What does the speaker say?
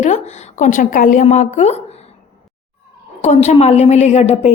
కొంచెం కళ్యమాకు, కొంచెం అల్లం ఎల్లిగడ్డ.